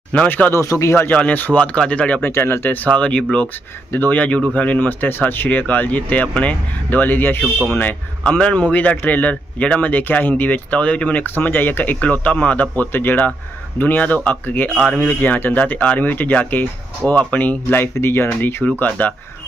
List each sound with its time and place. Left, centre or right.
0.1 s speech: left
0.7 s speech: left
1.1 s speech: left
2.2 s speech: left
2.9 s speech: centre
3.9 s speech: left
6.9 s speech: left
8.2 s speech: centre
14.7 s speech: centre
15.0 s speech: left
18.8 s speech: left